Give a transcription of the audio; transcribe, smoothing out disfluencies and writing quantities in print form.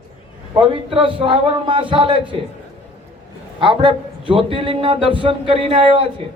પવિત્ર શ્રાવણ માસ ચાલે છે. આપણે જ્યોતિર્લિંગના દર્શન કરીને આવ્યા છે.